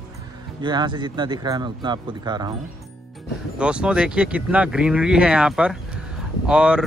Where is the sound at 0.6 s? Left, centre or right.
Centre.